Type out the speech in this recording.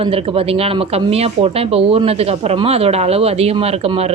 வந்திருக்கு பார்த்தீங்களா? நம்ம கம்மியாக போட்டோம், இப்போ ஊறினதுக்கு அப்புறமா அதோட அளவு அதிகமாக இருக்க மாதிரி.